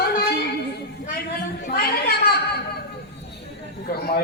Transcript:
नाही. काय झालं? पाहिलं का बाप?